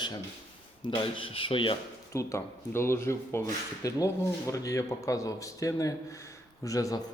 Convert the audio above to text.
Дальше, що я тут доложив повністю підлогу, вроде я показував стіни, вже.